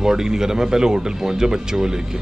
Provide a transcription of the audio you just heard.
Recording नहीं कर रहा मैं, पहले होटल पहुंच जाऊँ बच्चों को लेके।